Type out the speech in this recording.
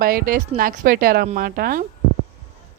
బయట స్నాక్స్ పెట్టారన్నమాట.